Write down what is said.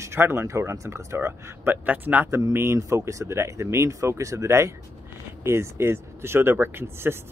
Should try to learn Torah on Simchas Torah, but that's not the main focus of the day. The main focus of the day is to show that we're consistent.